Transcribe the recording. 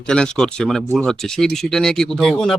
Challenge করছে, মানে ভুল হচ্ছে, সেই বিষয়টা নিয়ে কি কোথাও? দেখুন।